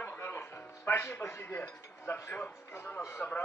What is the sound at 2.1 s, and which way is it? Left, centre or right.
Speech, left.